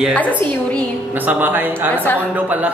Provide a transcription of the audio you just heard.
Yes. Asa si Yuri? Nasa bahay, nasa condo pala.